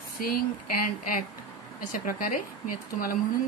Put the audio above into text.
Sing and act अशा प्रकारे मी आता तुम्हाला म्हणून.